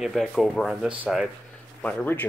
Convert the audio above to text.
Get back over on this side, my original.